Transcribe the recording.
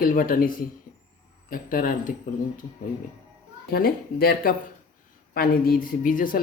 বাটা নিছি, একটার অর্ধেক পর্যন্ত হইবে। এখানে 1.5 কাপ পানি দিয়ে দিছি, ভিজে।